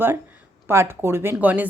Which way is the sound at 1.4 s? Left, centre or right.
Right.